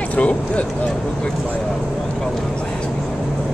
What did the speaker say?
True. Good. Real quick, my colleague is.